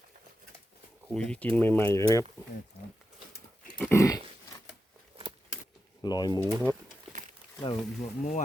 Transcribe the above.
คุยกินใหม่ๆเลยนะครับ ลอยหมูครับ เรามั่ว